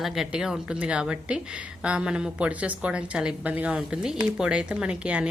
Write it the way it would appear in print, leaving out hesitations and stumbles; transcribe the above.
గట్టిగా ఉంటుంది కాబట్టి మనము పొడి చేసుకోవడానికి చాలా ఇబ్బందిగా ఉంటుంది. ఈ పొడి అయితే మనకి అన్ని